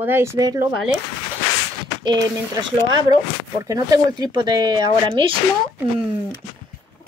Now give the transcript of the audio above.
Podáis verlo, ¿vale? Mientras lo abro, porque no tengo el trípode ahora mismo.